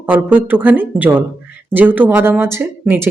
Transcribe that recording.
অল্প একটুখানি জল। যেহেতু বাদাম আছে, নিচে।